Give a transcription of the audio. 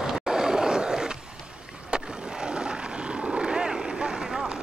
Damn, fucking up.